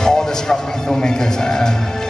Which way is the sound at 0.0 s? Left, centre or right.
Centre.